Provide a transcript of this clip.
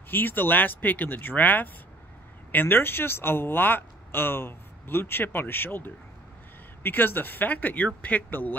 He's the last pick in the draft, and there's just a lot of blue chip on his shoulder. Because the fact that you're picked the